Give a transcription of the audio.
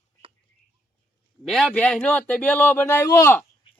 મેં ભેંસનો તબેલો બનાવ્યો.